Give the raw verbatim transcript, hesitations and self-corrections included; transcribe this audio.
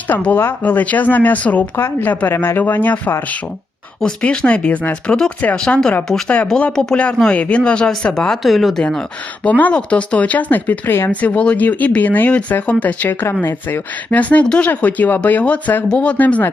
Там була величезна м'ясорубка для перемелювання фаршу. Успішний бізнес. Продукція Шандора Пуштая була популярною, і він вважався багатою людиною, бо мало хто з тогочасних підприємців володів і бійнею, і цехом, та ще й крамницею. М'ясник дуже хотів, аби його цех був одним з